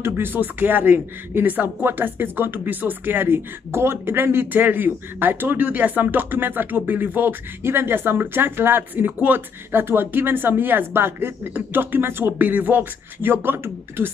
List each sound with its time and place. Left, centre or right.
0.0 s speech: right